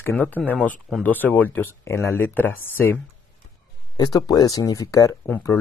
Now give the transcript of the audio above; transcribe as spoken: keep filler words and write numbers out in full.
Que no tenemos un doce voltios en la letra C, esto puede significar un problema.